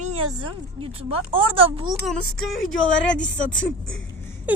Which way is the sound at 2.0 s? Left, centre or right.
Centre.